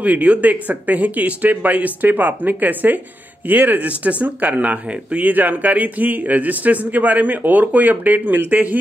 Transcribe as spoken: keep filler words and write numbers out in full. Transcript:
Video देख सकते हैं कि step by step आपने कैसे ये रजिस्ट्रेशन करना है। तो ये जानकारी थी रजिस्ट्रेशन के बारे में। और कोई अपडेट मिलते ही।